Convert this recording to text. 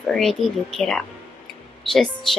Already looked it up. Just